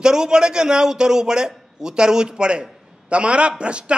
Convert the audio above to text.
ઉતરવું પડે કે ના ઉતરવું પડે? ઉતરવું જ પડે. તમારા ભ્રષ્ટા.